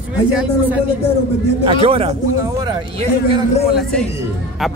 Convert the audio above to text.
Ahí andan los boleteros vendiendo. ¿A qué hora? Una hora, y eso que era como las 6.